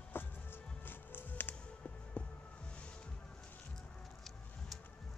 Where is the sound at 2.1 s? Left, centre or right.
Left.